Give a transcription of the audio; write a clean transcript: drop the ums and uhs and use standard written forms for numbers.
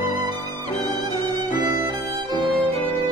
(no speech)